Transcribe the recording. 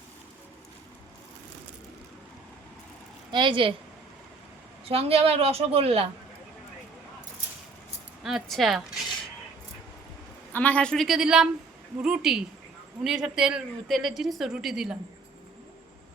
এই যে সঙ্গে আবার রসগোল্লা। আচ্ছা, আমার শাশুড়িকে দিলাম রুটি, উনি সব তেলের জিনিস তো, রুটি দিলাম।